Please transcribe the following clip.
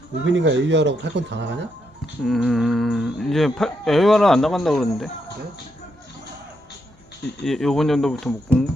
우빈이가 AUR하고 팔콘 다 나가냐? 이제 AUR은 안 나간다 그러는데. 그래? 요번 연도부터 뭐.